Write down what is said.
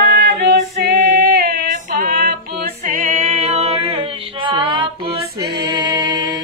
से, पाप से और श्राप से।